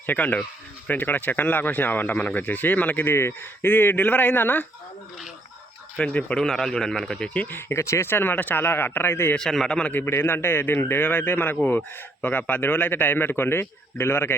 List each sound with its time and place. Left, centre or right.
0.0 s a man's voice: left
6.0 s a man's voice: centre
7.3 s a man's voice: left
7.7 s speech: left
9.3 s a man's voice: centre
9.9 s a man's voice: left